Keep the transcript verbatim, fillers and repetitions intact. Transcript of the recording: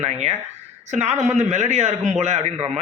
So நானும் வந்து மெலடியாக இருக்கும் போல் அப்படின்ற மாதிரி.